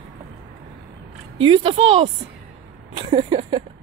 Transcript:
Use the force!